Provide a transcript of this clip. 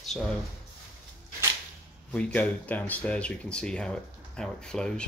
So if we go downstairs, we can see how it flows.